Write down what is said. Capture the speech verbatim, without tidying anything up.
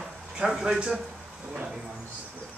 Calculator? It won't let me minus.